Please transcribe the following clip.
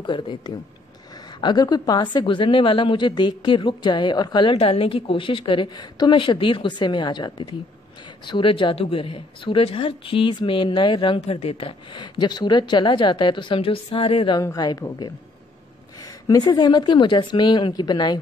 कर देती हूँ। अगर कोई पास से गुजरने वाला मुझे देख के रुक जाए और खलल डालने की कोशिश करे तो मैं शदीद गुस्से में आ जाती थी। सूरज जादूगर है। सूरज हर चीज़ में नए रंग भर देता है। जब सूरज चला जाता है तो समझो सारे रंग गायब हो गए। मिसेस अहमद के मुजस्मे, उनकी बनाई।